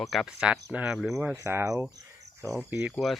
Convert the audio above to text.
กับสัตว์นะครับ หรือว่าสาว 2 ปีกว่า